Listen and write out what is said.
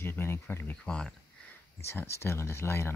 She's been incredibly quiet and sat still and just laid on.